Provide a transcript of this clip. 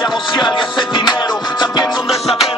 Josear y hacer dinero. También donde.